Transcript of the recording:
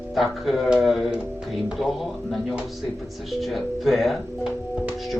Так, крім того, на нього сипеться ще те, що